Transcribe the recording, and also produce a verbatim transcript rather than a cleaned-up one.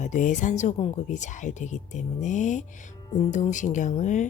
뇌 산소 공급이 잘 되기 때문에 운동신경을